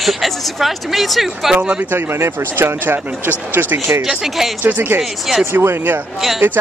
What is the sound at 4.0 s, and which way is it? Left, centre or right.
Speech, centre.